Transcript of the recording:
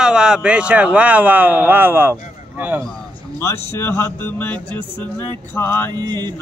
वाह, बेशक, वाह वाह वाह वाह। मशहद में जिसने खाई।